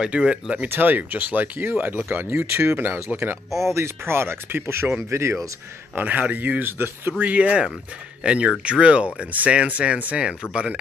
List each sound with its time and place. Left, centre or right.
0.0 s speech: centre
0.7 s speech: right
3.6 s speech: right
5.9 s speech: right